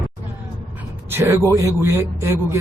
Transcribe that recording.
최고 애국의